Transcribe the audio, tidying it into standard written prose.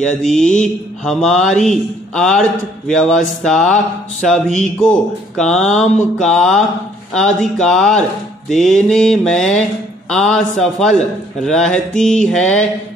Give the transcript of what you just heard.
यदि हमारी अर्थव्यवस्था सभी को काम का अधिकार देने में असफल रहती है।